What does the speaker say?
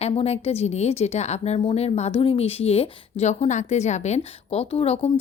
এমন একটা জিনিস যেটা আপনার মনের মাধুরী মিশিয়ে যখন আঁকতে যাবেন, কত রকম।